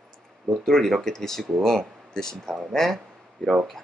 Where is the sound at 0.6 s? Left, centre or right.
Centre.